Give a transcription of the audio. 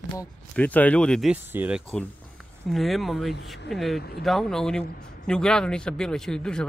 Pitaj ljudi di si, rekao. Nema već, mene davno, ni u gradu nisam bio već duže.